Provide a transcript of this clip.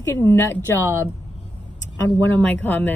Nut job on one of my comments.